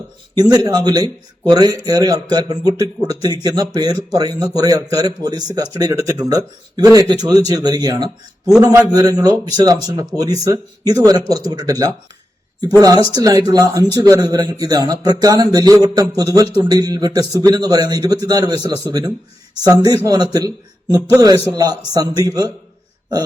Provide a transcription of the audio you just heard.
ഇന്ന് രാവിലെ കുറെ ഏറെ ആൾക്കാർ, പെൺകുട്ടി കൊടുത്തിരിക്കുന്ന പേര് പറയുന്ന കുറെ ആൾക്കാരെ പോലീസ് കസ്റ്റഡിയിൽ എടുത്തിട്ടുണ്ട്. ഇവരെയൊക്കെ ചോദ്യം ചെയ്ത് വരികയാണ്. പൂർണ്ണമായ വിവരങ്ങളോ വിശദാംശങ്ങളോ പോലീസ് ഇതുവരെ പുറത്തുവിട്ടിട്ടില്ല. ഇപ്പോൾ അറസ്റ്റിലായിട്ടുള്ള 5 പേരുടെ വിവരങ്ങൾ ഇതാണ്. പ്രക്കാനം വലിയവട്ടം പുതുവൽ തുണ്ടിയിൽ വിട്ട സുബിൻ എന്ന് പറയുന്ന 24 വയസ്സുള്ള സുബിനും, സന്ദീപ് ഭവനത്തിൽ 30 വയസ്സുള്ള സന്ദീപ്,